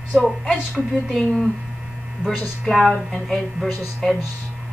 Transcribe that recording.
So edge computing versus cloud and versus edge.